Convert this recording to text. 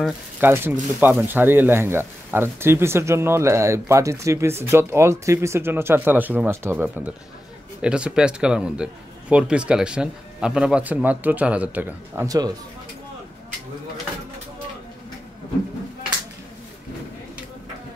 Collection কিন্তু পাবেন, শাড়ি, লেহেঙ্গা। আর three পিসের জন্য, party three piece, যত অল থ্রি পিসের জন্য চারতলা শোরুমে আসতে হবে আপনাদের। এটা হচ্ছে পেস্ট কালার মধ্যে 4 পিস কালেকশন, আপনারা পাচ্ছেন মাত্র 4000 টাকা। আনছো?